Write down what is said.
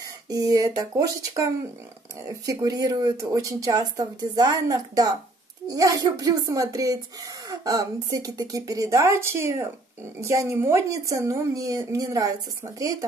И эта кошечка фигурирует очень часто в дизайнах. Да, я люблю смотреть всякие такие передачи. Я не модница, но мне нравится смотреть.